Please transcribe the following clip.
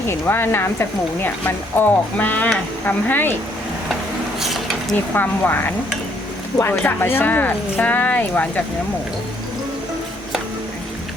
เห็นว่าน้ำจากหมูเนี่ยมันออกมาทำให้ มีความหวาน หวานจากเนื้อหมู โดยธรรมชาติใช่หวานจากเนื้อหมู